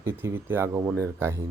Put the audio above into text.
পৃথিবীতে আগমনের কাহিনী।